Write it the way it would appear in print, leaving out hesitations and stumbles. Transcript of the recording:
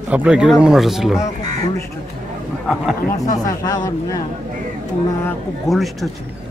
আপনার কিরকম মানুষ ছিল? খুব ঘনিষ্ঠ ছিল আমার চাচা সাধারণ, ওনারা খুব ঘনিষ্ঠ ছিল।